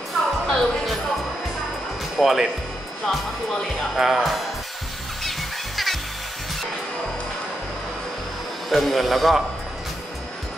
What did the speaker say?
เติมเงิน Wallet เหรอมันคือ wallet เหรอ เติมเงินแล้วก็